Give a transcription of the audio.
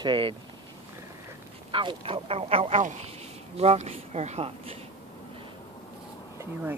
Shade. Ow, ow, ow, ow, ow. Rocks are hot. Do you like